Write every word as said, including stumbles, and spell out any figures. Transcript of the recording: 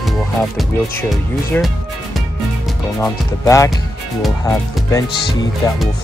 You will have the wheelchair user. Going on to the back, you will have the bench seat that will